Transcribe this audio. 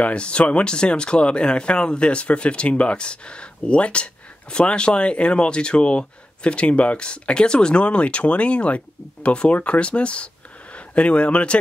Guys, so I went to Sam's Club and I found this for 15 bucks. What? A flashlight and a multi-tool, 15 bucks. I guess it was normally 20, like before Christmas. Anyway, I'm gonna take